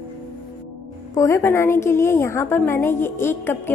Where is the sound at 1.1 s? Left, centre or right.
Left.